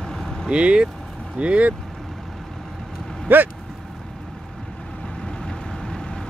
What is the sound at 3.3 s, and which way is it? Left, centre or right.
Vehicle, right.